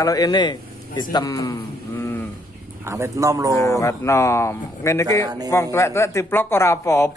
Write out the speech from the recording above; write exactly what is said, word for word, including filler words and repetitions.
Kalau ini hitam. Hmm. Awet nom lho. Awet nom. Ngene iki wong tuwek-tuwek diplok ora apa-apa.